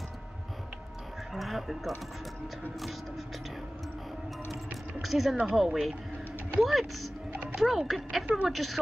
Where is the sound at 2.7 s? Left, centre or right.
Centre.